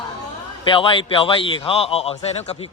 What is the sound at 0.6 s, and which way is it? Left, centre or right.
A man's voice, centre.